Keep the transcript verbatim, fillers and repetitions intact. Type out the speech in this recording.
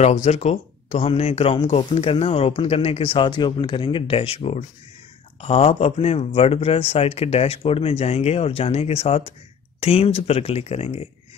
Browser को। तो हमने क्रोम को ओपन करना है और ओपन करने के साथ ही ओपन करेंगे डैशबोर्ड। आप अपने वर्डप्रेस साइट के डैशबोर्ड में जाएंगे और जाने के साथ थीम्स पर क्लिक करेंगे।